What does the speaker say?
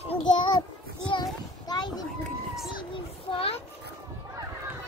Get up here, guys, TV.